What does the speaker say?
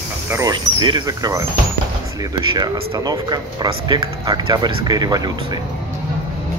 Осторожно, двери закрываются. Следующая остановка – проспект Октябрьской революции.